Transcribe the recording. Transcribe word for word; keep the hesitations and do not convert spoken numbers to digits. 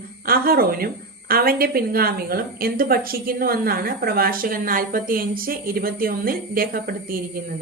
അഹറോനും അവന്റെ പിൻഗാമികളും എന്തു ഭക്ഷിക്കുന്നുവെന്നാണ് പ്രഭാഷകൻ നാൽപ്പത്തിയഞ്ച് ഇരുപത്തിയൊന്നിൽ രേഖപ്പെടുത്തിയിരിക്കുന്നത്?